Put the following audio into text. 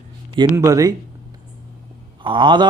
என்பதை.